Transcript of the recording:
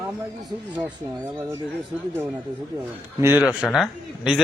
আমরা কি ছুটি সবসময়, আবার ওদেরকে ছুটি দেবো না তো ছুটি হবে না। নিজের ব্যবসা না? নিজের।